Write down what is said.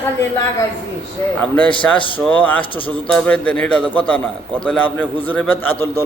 খালি লাগাইছি সে। আপনি 700 800 জুতা বের দেন, এটা তো কথা না। কথা হলে আপনি হুজুরের বেত আতল।